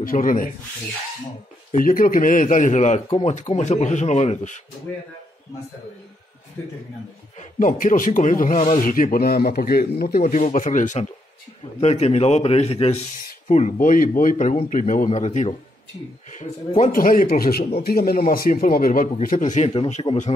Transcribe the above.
Señor René. Yo quiero que me dé detalles de cómo está el proceso en 9 minutos. Lo voy a dar más tarde. Estoy terminando. No, quiero 5 minutos nada más de su tiempo, nada más, porque no tengo tiempo para estar revisando. Sí, pues, sabe que mi labor periodística es full. Voy, pregunto y me voy, me retiro. Sí, pues, ¿Cuántos hay en proceso? No, dígame nomás así en forma verbal, porque usted es presidente, no sé cómo están.